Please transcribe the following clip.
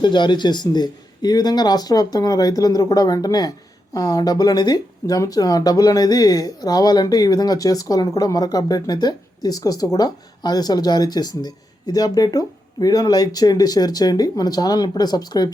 జారీ చేసింది. ఈ విధంగా రాష్ట్ర వ్యాప్తంగా ఉన్న రైతులందరూ కూడా వెంటనే డబ్బులు అనేది రావాలంటే ఈ విధంగా చేసుకోవాలని కూడా మరొక అప్డేట్ని అయితే తీసుకొస్తూ కూడా ఆదేశాలు జారీ చేసింది. ఇదే అప్డేటు. వీడియోను లైక్ చేయండి, షేర్ చేయండి, మన ఛానల్ని ఇప్పుడే సబ్స్క్రైబ్.